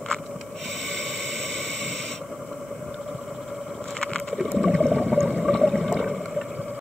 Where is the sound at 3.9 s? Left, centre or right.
Centre.